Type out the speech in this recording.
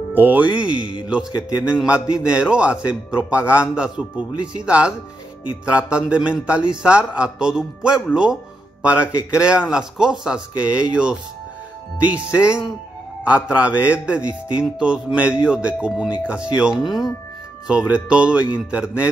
Hoy los que tienen más dinero hacen propaganda, su publicidad, y tratan de mentalizar a todo un pueblo para que crean las cosas que ellos dicen a través de distintos medios de comunicación, sobre todo en internet.